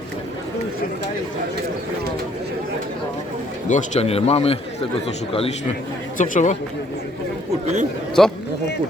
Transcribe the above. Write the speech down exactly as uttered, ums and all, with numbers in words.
Gościa nie mamy, tego co szukaliśmy. Co trzeba? Co?